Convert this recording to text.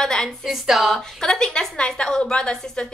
And sister, because I think that's nice, that whole brother sister.